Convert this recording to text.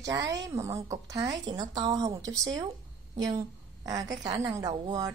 Trái mà măng cụt Thái thì nó to hơn một chút xíu, nhưng cái khả năng đậu.